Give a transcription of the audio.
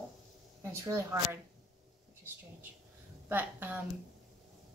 And it's really hard, which is strange. But.